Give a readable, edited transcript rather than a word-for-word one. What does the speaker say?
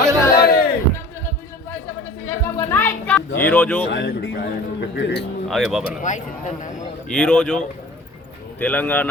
ఈరోజు ఆగే బాబన్న, ఈరోజు తెలంగాణ.